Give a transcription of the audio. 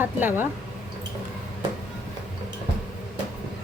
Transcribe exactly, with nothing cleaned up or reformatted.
हात लावा.